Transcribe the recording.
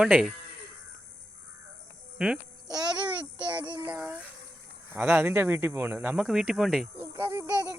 പോണ്ടേ? ഉം? ഏത് വീട്ടിൽ? അതാ അതിന്റെ വീട്ടിൽ പോണ്. നമുക്ക് വീട്ടിൽ പോണ്ടേ? ഇതെന്തൊരു.